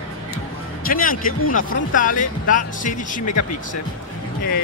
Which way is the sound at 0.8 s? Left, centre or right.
Left.